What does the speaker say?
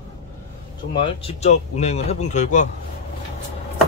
정말 직접 운행을 해본 결과.